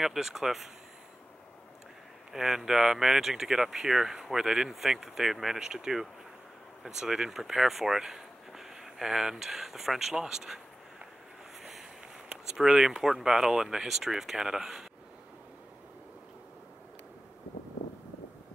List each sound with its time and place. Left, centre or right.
0.0 s speech: centre
2.3 s speech: centre
12.3 s speech: centre